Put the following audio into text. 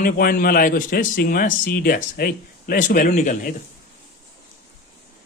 पोइन्टमा लागेको stress sigma C dash है। ल, यसको भ्यालु निकाल्ने है त।